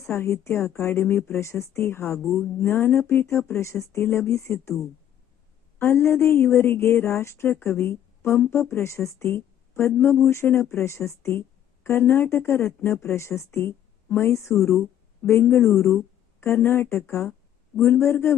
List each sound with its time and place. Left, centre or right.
0.0 s a woman's voice: left
2.1 s speech: centre
2.6 s a woman's voice: left
5.8 s a woman's voice: left
14.5 s speech: centre
15.2 s a woman's voice: left